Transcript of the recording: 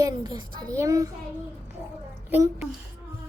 Yerini göstereyim. Link.